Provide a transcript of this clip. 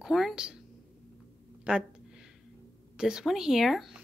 Got this one here.